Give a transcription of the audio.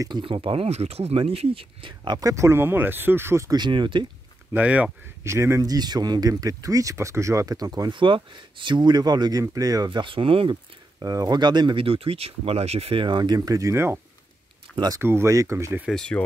Techniquement parlant, je le trouve magnifique. Après, pour le moment, la seule chose que j'ai notée, d'ailleurs, je l'ai même dit sur mon gameplay de Twitch, parce que je répète encore une fois, si vous voulez voir le gameplay version longue, regardez ma vidéo Twitch. Voilà, j'ai fait un gameplay d'une heure. Là, ce que vous voyez, comme je l'ai fait sur